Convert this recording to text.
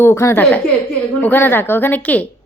ওখানে তাকায়। কে কে ওখানে? ওখানে তাকা, ওখানে কে?